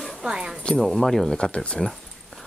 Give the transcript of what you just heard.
昨日マリオンで買ったやつやな。